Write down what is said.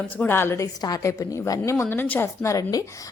కూడా already start అయిపోయినాయి. ఇవన్నీ ముందు నుంచి చేస్తున్నారండి.